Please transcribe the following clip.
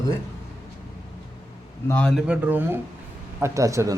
4 ബെഡ്റൂമും അറ്റാച്ച്ഡ്.